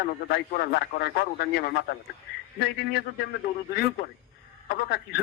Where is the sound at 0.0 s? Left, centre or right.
Left.